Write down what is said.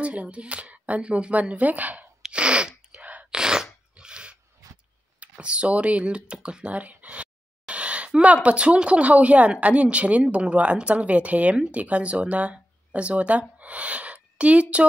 An hmu hman vek. Sorry lutuk ka hnar hi. Makpa chhungkhung ho hian an inthenin bungrua an chang ve thei em tih khan zawhna a zawt a. Ti.